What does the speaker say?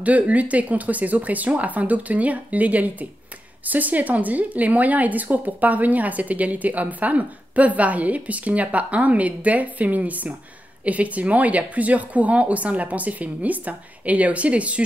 De lutter contre ces oppressions afin d'obtenir l'égalité. Ceci étant dit, les moyens et discours pour parvenir à cette égalité homme-femme peuvent varier puisqu'il n'y a pas un mais des féminismes. Effectivement, il y a plusieurs courants au sein de la pensée féministe et il y a aussi des sujets.